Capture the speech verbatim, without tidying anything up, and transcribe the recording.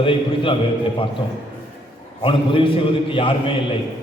அதை குறித்து நாம் வேதத்தை பார்த்தோம். அவனுக்கு உதவி செய்வதற்கு யாருமே இல்லை.